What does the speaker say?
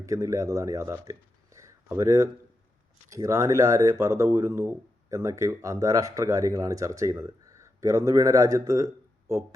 നിൽക്കുന്നില്ല എന്നതാണ് യാഥാർത്ഥ്യം. അവർ ഇറാനിലാര് പർദ്ദ ഊരുന്നു എന്നൊക്കെ അന്താരാഷ്ട്ര കാര്യങ്ങളാണ് ചർച്ച ചെയ്യുന്നത്. പിറന്നു വീണ രാജ്യത്ത്.